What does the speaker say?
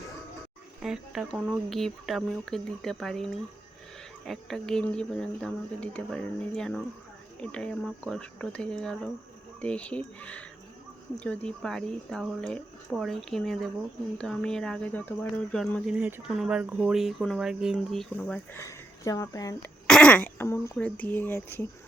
একটা কোনো গিফট আমি ওকে দিতে পারিনি, একটা গেঞ্জি পর্যন্ত আমাকে দিতে পারিনি, যেন এটাই আমার কষ্ট থেকে গেল। দেখি যদি পারি তাহলে পরে কিনে দেবো, কিন্তু আমি এর আগে যতবার ওর জন্মদিন হয়েছে কোনোবার ঘড়ি, কোনোবার গেঞ্জি, কোনোবার জামা প্যান্ট এমন করে দিয়ে গেছি।